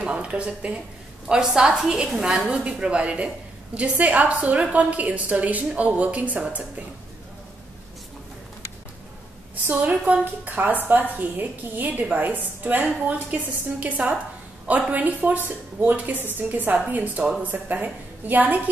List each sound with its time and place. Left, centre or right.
0.0 s speech: centre
1.2 s a woman's voice: centre
2.4 s a woman's voice: centre
9.7 s a woman's voice: right